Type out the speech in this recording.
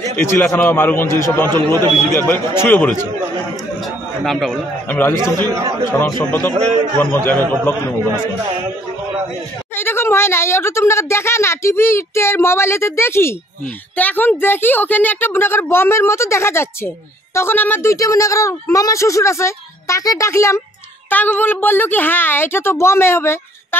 এই চিলাখানা বা মারুগঞ্জ এইসব অঞ্চলগুলোতে বিজেপি একবারে শুয়ে পড়েছে। নামটা বলুন। আমি রাজেশ তন্ত্রী, সাধারণ সম্পাদক, তুফানগঞ্জ ১ ব্লক তৃণমূল কংগ্রেস কমিটি। এরকম হয় না, ওটা তোমরা দেখা না, টিভিতে মোবাইলেতে দেখি। তো এখন দেখি ওখানে একটা মনে করো বমের মতো দেখা যাচ্ছে। তখন আমার দুইটা মনে করো মামা শ্বশুর আছে, তাকে ডাকলাম, তাকে বললো কি হ্যাঁ এটা তো বমে হবে।